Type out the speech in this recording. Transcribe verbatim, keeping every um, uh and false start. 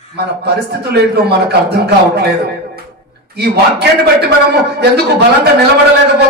మన పరిస్థితులు ఏంటో మనకు అర్థం కావట్లేదు. ఈ వాక్యాన్ని బట్టి మనము ఎందుకు బలంగా నిలబడలేకపోతున్నాం?